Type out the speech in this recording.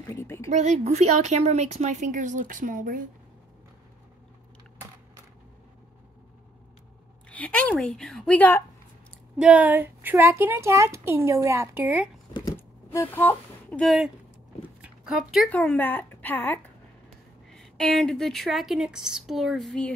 Pretty big. Bro, the goofy all camera makes my fingers look small, bro. Anyway, we got the Track and Attack Indoraptor, the Copter Combat Pack, and the Track and Explore